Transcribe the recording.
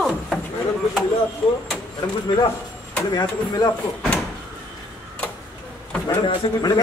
Madam कुछ मिला आपको? मैडम कुछ मिला? मैडम यहाँ से कुछ मिला आपको? मैडम यहाँ से कुछ? मैडम।